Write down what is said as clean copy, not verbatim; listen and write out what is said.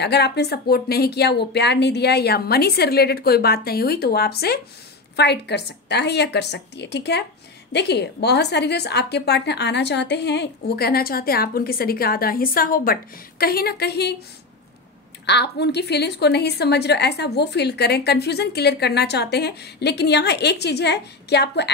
अगर आपने सपोर्ट नहीं किया, वो प्यार नहीं दिया या मनी से रिलेटेड कोई बात नहीं हुई तो वो आपसे फाइट कर सकता है या कर सकती है, ठीक है। देखिए बहुत सारे व्यूअर्स आपके पार्टनर आना चाहते हैं, वो कहना चाहते हैं आप उनके शरीर का आधा हिस्सा हो, बट कहीं ना कहीं आप उनकी फीलिंग्स को नहीं समझ रहे हो, ऐसा वो फील करें, कंफ्यूजन क्लियर करना चाहते हैं। लेकिन यहाँ एक चीज है कि आपको